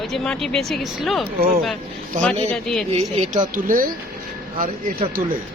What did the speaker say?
ওই যে মাটি বেঁচে গেছিল, ও, তাহলে মাটিটা দিয়ে দিছে। এটা তুলে আর এটা তুলে।